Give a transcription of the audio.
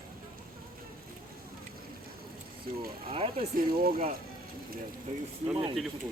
Все. А это Серега. Блядь, ты снимай. Телефон.